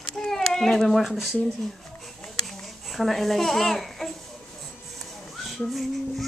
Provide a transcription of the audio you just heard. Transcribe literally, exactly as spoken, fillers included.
Nee, ik ben morgen bij Cynthia. Ik ga naar Elaine Clark.